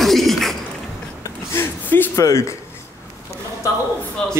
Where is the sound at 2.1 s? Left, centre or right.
Left.